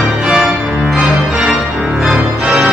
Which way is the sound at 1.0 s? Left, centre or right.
Centre.